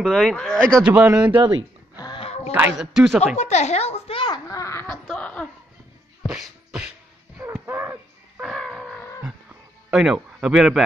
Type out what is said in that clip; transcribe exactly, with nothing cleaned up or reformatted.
But I, I got Giovanna and Dudley. Guys, do something. Oh, what the hell is that? I know. I'll be right back.